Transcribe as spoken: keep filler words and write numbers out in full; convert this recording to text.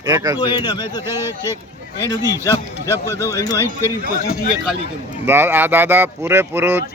એક જ. એને અમે તો છે છેક એનો સુધી હિસાબ હિસાબ કરતો એનું અહીં જ કરી પછી જઈએ ખાલી કરી. દા- આ દાદા પૂરેપૂરું.